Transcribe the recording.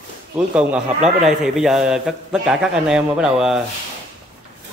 Cuối cùng ở họp lớp ở đây thì bây giờ tất cả các anh em bắt đầu.